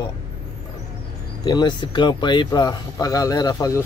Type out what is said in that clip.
Temos esse campo aí pra galera fazer os